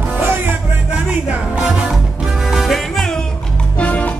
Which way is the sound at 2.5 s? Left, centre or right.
Centre.